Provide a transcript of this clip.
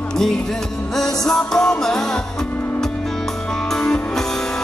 Nikdy nezapomeň.